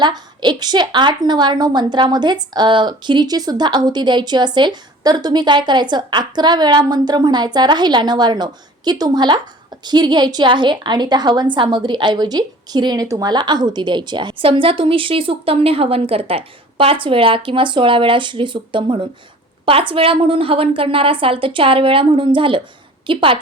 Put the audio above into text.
108 नवार्णव मंत्रामध्येच खिरीची सुद्धा आहुती द्यायची असेल तर तुम्ही काय करायचं, 11 वेळा मंत्र म्हणायचा राहिला नवार्णव की तुम्हाला खीर घ्यायची आहे आणि त्या हवन सामग्रीऐवजी खिरीने तुम्हाला आहुती द्यायची आहे. समजा तुम्ही श्रीसुक्तमने हवन करताय 5 वेळा किंवा 16 वेळा श्रीसुक्तम म्हणून, 5 वेळा म्हणून हवन करणार असाल तर 4 वेळा म्हणून झालं की 5.